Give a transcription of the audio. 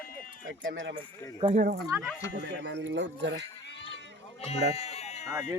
Cameraman, cameraman जरा.